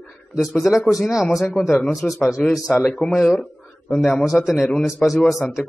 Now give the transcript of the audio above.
Después de la cocina vamos a encontrar nuestro espacio de sala y comedor, donde vamos a tener un espacio bastante